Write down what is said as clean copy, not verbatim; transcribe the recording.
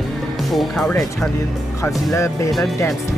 Full Coverage Concealer Better Than.